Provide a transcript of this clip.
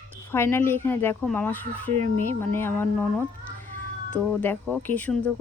Finally এখানে দেখো মামা শ্বশুরের মেয়ে মানে আমার ননদ, তো দেখো কি সুন্দর।